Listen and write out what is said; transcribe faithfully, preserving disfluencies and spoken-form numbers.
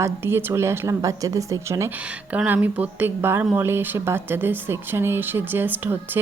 বাদ দিয়ে চলে আসলাম বাচ্চাদের সেকশনে, কারণ আমি প্রত্যেকবার মলে এসে বাচ্চাদের সেকশনে এসে জাস্ট হচ্ছে।